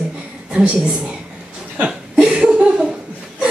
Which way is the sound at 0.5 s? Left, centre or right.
Centre.